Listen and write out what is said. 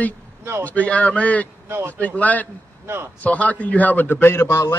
No, you speak Aramaic? No, you speak Latin? No. So how can you have a debate about